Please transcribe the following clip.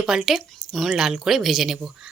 পাল্টে লাল করে ভেজে নেব।